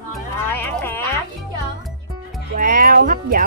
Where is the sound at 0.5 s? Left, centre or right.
Centre.